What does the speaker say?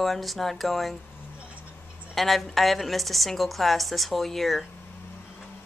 I'm just not going. And I haven't missed a single class this whole year.